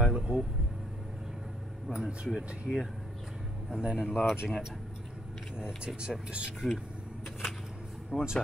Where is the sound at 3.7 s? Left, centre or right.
Right.